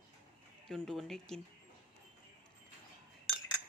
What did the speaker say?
โดนๆ ได้กิน